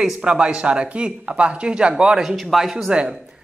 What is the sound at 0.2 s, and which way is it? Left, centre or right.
Speech, right.